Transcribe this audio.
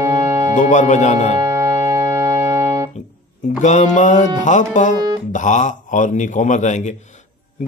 दो बार बजाना है। ग म धा प, धा और नी कोमल रहेंगे।